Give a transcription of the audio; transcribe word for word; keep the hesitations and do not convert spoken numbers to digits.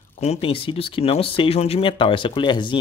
com utensílios que não sejam de metal. Essa colherzinha